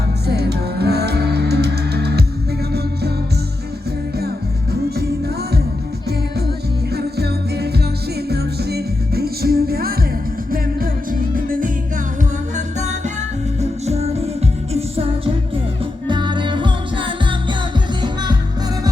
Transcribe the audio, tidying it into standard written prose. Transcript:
밤새도록 내가 먼저 제가 굳이 너를 깨우지. 하루 종일 정신없이 네 주변을 맴돌지. 근데 네가 원한다면 여전히 있어줄게. 나를 혼자 남겨두지 마. 나를.